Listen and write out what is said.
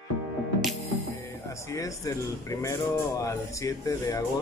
Así es, del 1 al 7 de agosto.